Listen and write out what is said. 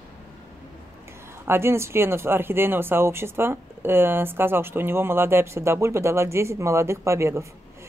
Один из членов орхидейного сообщества сказал, что у него молодая псевдобульба дала 10 молодых побегов.